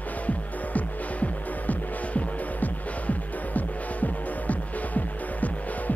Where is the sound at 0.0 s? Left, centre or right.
Left.